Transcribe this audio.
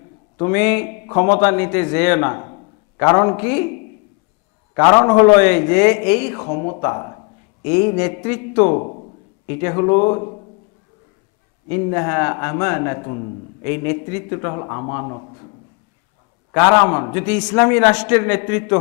তুমি ক্ষমতা নিতে যেও না। কারণ কি? কারণ হলো এই যে এই ক্ষমতা, এই নেতৃত্ব, এটা হলো ইন্নাহা আমানাতুন, এই নেতৃত্বটা হলো আমানত। কার আমানত? যদি ইসলামী রাষ্ট্রের নেতৃত্ব।